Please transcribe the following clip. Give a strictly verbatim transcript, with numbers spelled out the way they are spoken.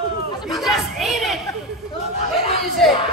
You just ate it! What did you say?